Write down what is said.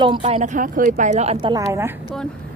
ลมไปนะคะ เคยไปแล้วอันตรายนะทุกคน